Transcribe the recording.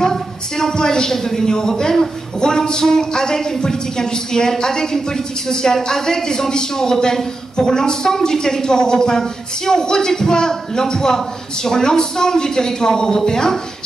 C'est l'emploi à l'échelle de l'Union européenne. Relançons avec une politique industrielle, avec une politique sociale, avec des ambitions européennes pour l'ensemble du territoire européen. Si on redéploie l'emploi sur l'ensemble du territoire européen,